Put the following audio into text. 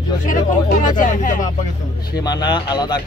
সেরকম করা যায়, হ্যাঁ। সীমানা আলাদা।